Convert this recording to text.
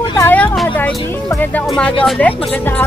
Po tayo mga darling. Magandang umaga ulit. Magandang